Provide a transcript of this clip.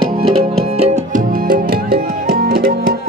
(no speech)